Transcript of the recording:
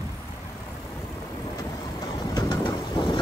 (no speech)